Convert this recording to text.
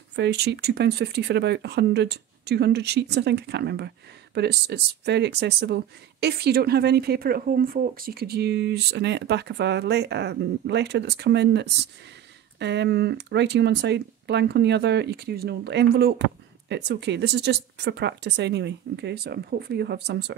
Very cheap, £2.50 for about 100, 200 sheets, I think. I can't remember. But it's very accessible. If you don't have any paper at home, folks, you could use the back of a letter that's come in that's writing on one side, blank on the other. You could use an old envelope. It's okay. This is just for practice anyway. Okay, so hopefully you'll have some sort